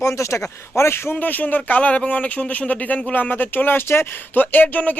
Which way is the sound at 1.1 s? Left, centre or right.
Left.